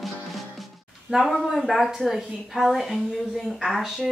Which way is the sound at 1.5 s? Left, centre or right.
Centre.